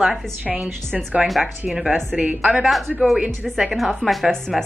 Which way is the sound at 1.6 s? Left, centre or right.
Right.